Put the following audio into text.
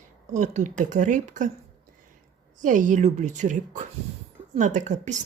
Отут така рибка. Я її люблю, цю рибку. Вона така пісна.